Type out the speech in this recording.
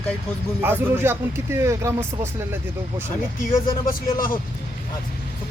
काही ठोस भूमिका आज रोजी आपण किती ग्रामस्थ बसलेले आहेत तिथं उपोषण? आम्ही तिघ जण बसलेलो आहोत आज.